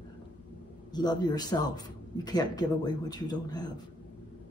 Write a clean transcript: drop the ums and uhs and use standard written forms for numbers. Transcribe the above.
Love yourself. You can't give away what you don't have.